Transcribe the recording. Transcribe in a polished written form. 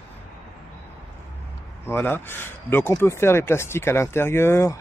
Voilà. Donc on peut faire les plastiques à l'intérieur.